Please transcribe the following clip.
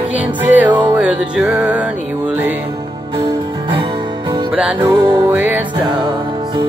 Can't tell where the journey will end, but I know where it starts.